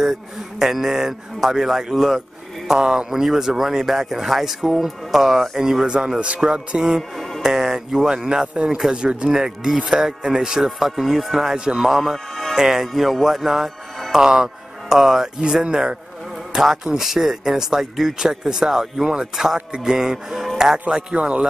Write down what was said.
And then I'll be like, look, when you was a running back in high school and you was on the scrub team and you wasn't nothing because you're a genetic defect and they should have fucking euthanized your mama and you know whatnot. He's in there talking shit, and it's like, dude, check this out. You want to talk the game, act like you're on a level.